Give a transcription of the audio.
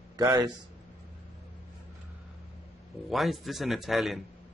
Guys, why is this in Italian?